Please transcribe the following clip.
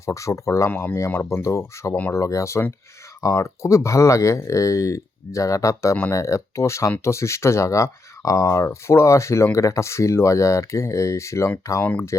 Photoshoot করলাম, আমি আমার বন্ধু সব আমার লগে আসেন। আর খুবই ভাল লাগে এই জায়গাটা, মানে এত শান্তশিষ্ট জায়গা, আর পুরা শিলংয়ের একটা ফিল লওয়া যায় আর কি। এই শিলং টাউন যে।